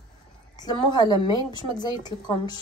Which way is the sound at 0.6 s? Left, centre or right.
Centre.